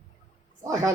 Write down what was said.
సహ.